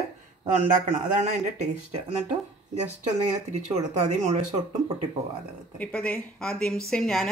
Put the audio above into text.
അത് ഉണ്ടാക്കണം, അതാണ് അതിന്റെ ടേസ്റ്റ്. എന്നിട്ട് ജസ്റ്റ് ഒന്നിങ്ങനെ തിരിച്ചു കൊടുത്താൽ മതി, മുൾവശം ഒട്ടും പൊട്ടിപ്പോകാതെ. ഇപ്പോൾ ദേ ആ ദിംസയും ഞാൻ